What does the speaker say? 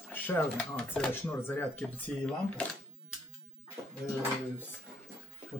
Ще одне. А, це шнур зарядки до цієї лампи.